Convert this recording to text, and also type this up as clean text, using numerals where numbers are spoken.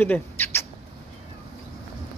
दे।